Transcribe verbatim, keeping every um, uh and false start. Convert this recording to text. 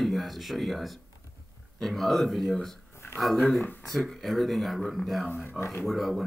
You guys to show you guys in my other videos, I literally took everything I wrote down, like, okay, what do I want?